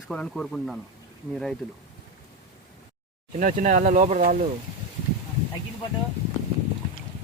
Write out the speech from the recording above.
చేసుకోవాలని కోరుకుంటున్నాను మీ రైతులు. చిన్న చిన్న అలా లోపల రాళ్ళు. తగ్గింది పట్టు.